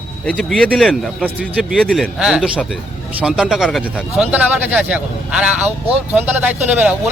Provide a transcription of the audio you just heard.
এই যে বিয়ে দিলেন, আপনার স্ত্রীর যে বিয়ে দিলেন হ্যাঁ। বন্ধুর সাথে, সন্তানটা কার কাছে থাকবে? সন্তান আমার কাছে আছে এখন, আর ও সন্তানের দায়িত্ব নেবে না। ও।